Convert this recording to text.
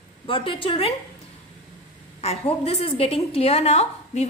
Got it, children? I hope this is getting clear now. We